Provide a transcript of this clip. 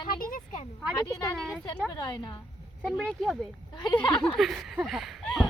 ফাটিয়েছিস কেন? ফাটিয়ে না নিলে সেন্ট বেরোয় না। সেন্ট বেরোয় কি হবে?